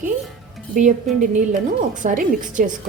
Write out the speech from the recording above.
బియ్యపిండి నీళ్ళను ఒకసారి మిక్స్ చేసుకో.